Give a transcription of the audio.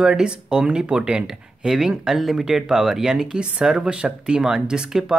Word is omnipotent, having unlimited power, यानी कि सर्वशक्तिमान, जिसके पास।